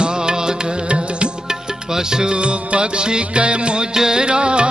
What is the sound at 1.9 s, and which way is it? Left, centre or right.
Music, right.